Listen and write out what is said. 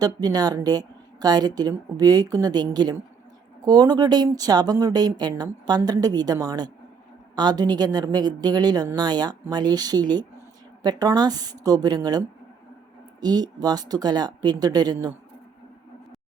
മിനാറിന്റെ കാര്യത്തിലും ഉപയോഗിക്കുന്നതെങ്കിലും കോണുകളുടെയും ചാപങ്ങളുടെയും എണ്ണം 12 വീതമാണ്. ആധുനിക നിർമിതികളിലൊന്നായ മലേഷ്യയിലെ പെട്രോണാസ് ഗോപുരങ്ങളും ഈ വാസ്തുകല പിന്തുടരുന്നു.